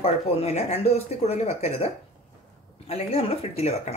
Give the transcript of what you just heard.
കുഴപ്പമൊന്നുമില്ല. 2 ദിവസത്തിൽ കൂടുതൽ വെക്കരുത്, അല്ലെങ്കിൽ നമ്മൾ ഫ്രിഡ്ജിൽ വെക്കണം.